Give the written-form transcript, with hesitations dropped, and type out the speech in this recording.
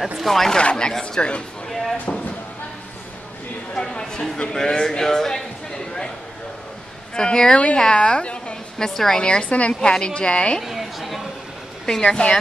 Let's go on to our next group. See the bag. So here we have Mr. Rynearson and Patty J. Putting their hands